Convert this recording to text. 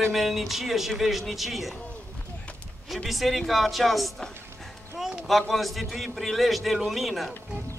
Temelnicie și veșnicie. Și biserica aceasta va constitui prilej de lumină.